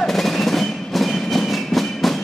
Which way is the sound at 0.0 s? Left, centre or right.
Centre.